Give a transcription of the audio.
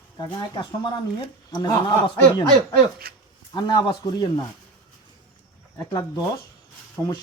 কাকা, কাস্টমার আমি আন্নে কোনো আবাস করিয়েন না। আয়ো আয়ো। আন্নে আবাস করিয়েন না। 1,10,000 সমস্যা।